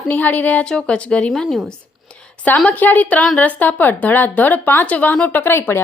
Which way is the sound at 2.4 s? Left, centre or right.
Left.